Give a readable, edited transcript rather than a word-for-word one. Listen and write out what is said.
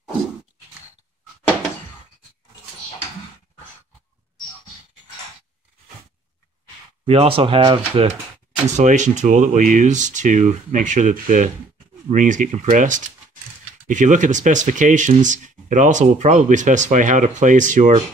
We also have the installation tool that we'll use to make sure that the rings get compressed. If you look at the specifications, it also will probably specify how to place your